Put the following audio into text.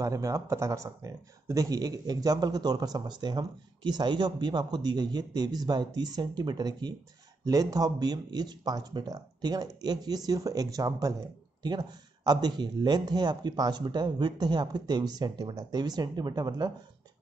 बारे में आप पता कर सकते हैं। तो देखिए एक एग्जाम्पल के तौर पर समझते हैं हम कि size of beam आपको दी गई है 23 बाय 30 सेंटीमीटर की, length of beam is 5 metre, ठीक है ना। एक ये सिर्फ एग्जाम्पल है, ठीक है ना। अब देखिए लेंथ है आपकी 5 मीटर, विड्थ है आपकी 23 सेंटीमीटर। 23 सेंटीमीटर मतलब